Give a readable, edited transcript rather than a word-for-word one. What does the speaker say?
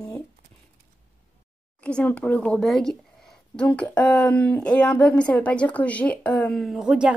Excusez-moi pour le gros bug. Donc, il y a eu un bug, mais ça veut pas dire que j'ai regardé.